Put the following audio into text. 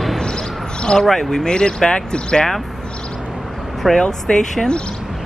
All right, we made it back to Banff Trail Station.